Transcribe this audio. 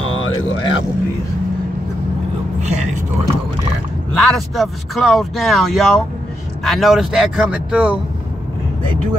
Oh, there go Applebee's. The little candy stores over there. A lot of stuff is closed down, yo. I noticed that coming through. They do.